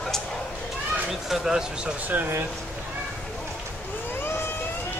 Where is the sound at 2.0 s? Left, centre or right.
Right.